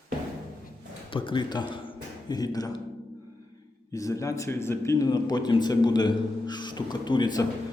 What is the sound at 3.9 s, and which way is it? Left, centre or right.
A man's voice, centre.